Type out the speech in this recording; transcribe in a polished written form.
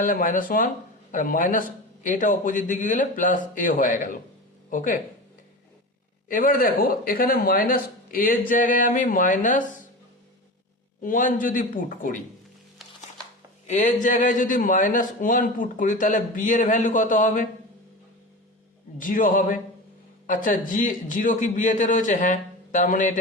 Minus one, আর minus এটা opposite দিকে গেলে প্লাস এ হয়ে গেল। ওকে, এবার দেখো, এখানে মাইনাস এর জায়গায় আমি মাইনাস ওয়ান যদি পুট করি, এর জায়গায় যদি minus one put করি, তাহলে বি এর ভ্যালু কত হবে? জিরো হবে। আচ্ছা, জিরো কি বিএতে রয়েছে? হ্যাঁ, তার মানে এটা।